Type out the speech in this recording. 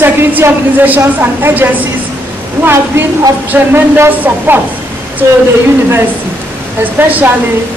Security organizations and agencies who have been of tremendous support to the university, especially.